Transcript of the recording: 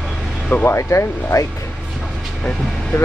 But what I don't like is the